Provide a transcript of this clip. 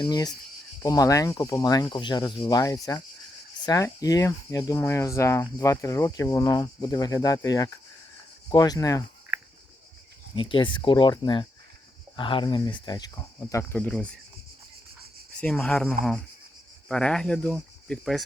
Міст помаленьку, помаленьку вже розвивається все. І я думаю, за 2-3 роки воно буде виглядати як кожне якесь курортне гарне містечко. Отак то, друзі. Всім гарного перегляду. Підписуйтесь.